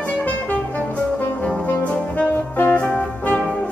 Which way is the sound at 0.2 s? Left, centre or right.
Left.